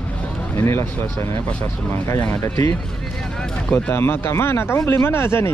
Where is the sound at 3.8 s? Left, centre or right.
Left.